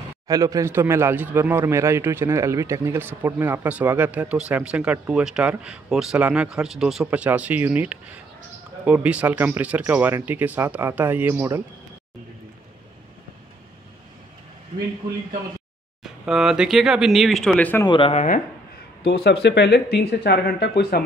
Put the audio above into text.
Hello friends, तो मैं लालजीत वर्मा और मेरा YouTube channel LB technical support में आपका स्वागत है। तो सैमसंग का 2 स्टार और सालाना खर्च 285 यूनिट और 20 साल कंप्रेसर का वारंटी के साथ आता है ये model. Twin cooling का मतलब देखिएगा अभी न्यू इंस्टॉलेशन हो रहा है। तो सबसे पहले 3 से 4 घंटा कोई सामान।